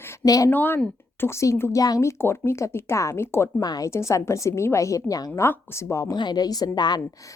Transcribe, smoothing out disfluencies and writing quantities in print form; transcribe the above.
แน่นอนทุกสิ่งทุกอย่างมีกฎมีกติกามีกฎหมายจังสันเพิ่นสิมีไว้เฮ็ดหยังเนาะกูสิบอกมึงให้เด้ออีสันดาน